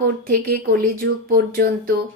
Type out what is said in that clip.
থেকে কলিযুগ পর্যন্ত।